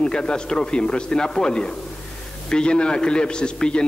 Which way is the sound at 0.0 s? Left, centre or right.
Centre.